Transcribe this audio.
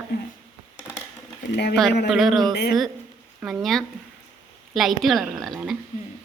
എല്ലാവിധ purple, കളറുകളുണ്ട്. Rose, മഞ്ഞ, light കളറുകളല്ലേ?